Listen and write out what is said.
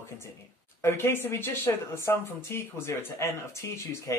Continue. Okay, so we just showed that the sum from t equals 0 to n of t choose k